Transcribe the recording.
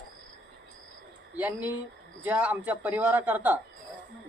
यांनी ज्या आमच्या परिवाराकरता.